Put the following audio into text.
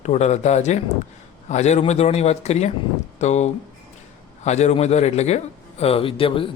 Total હતા આજે. હાજર ઉમેદવારોની વાત કરીએ તો હાજર ઉમેદવાર એટલે કે વિદ્યા.